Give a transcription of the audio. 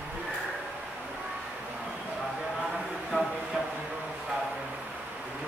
Sasi anahne pil kak.